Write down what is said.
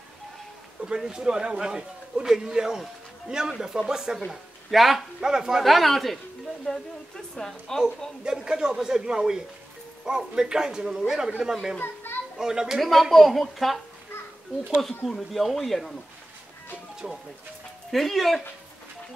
Ɔpanyin nso de ɔda wo ma. Wo de enyimire ho. Mmea me bɛfa bɔ 7 a. Ya. Ma bɛfa. Saa na wote. Dabi nte saa. Oh, dabi ka kyerɛ wɔpɛ sɛ adwuma a woyɛ. Oh, me client no, wei na mede ne ma mmarima. Oh, na Me ma bɔ ho ka wokɔ sukuu no deɛ woyɛ no. Kyerɛ wɔpɛ. Hwɛ yie.